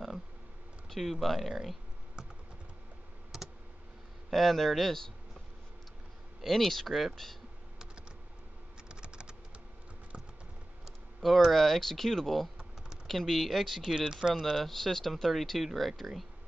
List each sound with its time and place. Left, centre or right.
0.8 s speech: centre
3.3 s computer keyboard: centre
4.3 s speech: centre
6.4 s speech: centre
8.8 s typing: centre
11.1 s speech: centre
13.9 s speech: centre
14.5 s speech: centre